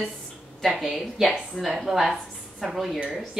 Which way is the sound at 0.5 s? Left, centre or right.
Centre.